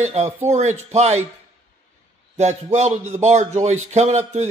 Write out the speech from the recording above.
4-inch pipe that's welded to the bar joist coming up through the